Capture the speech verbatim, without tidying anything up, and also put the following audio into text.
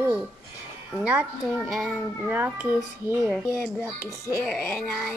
Nothing, and Blocky's here. Yeah, Blocky's here, and I.